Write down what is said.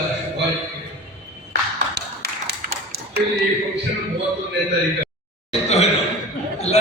ಶುಭಾಶಯಗಳು. ಈ ಫಂಕ್ಷನ್ 31ನೇ ತಾರೀಕು ಎಲ್ಲ.